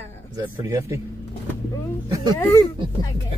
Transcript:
Is that pretty hefty? Yeah, I guess.